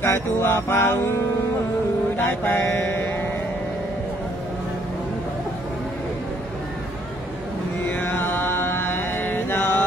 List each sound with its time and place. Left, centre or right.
0.0 s music: left
2.1 s mantra: left
7.9 s mantra: left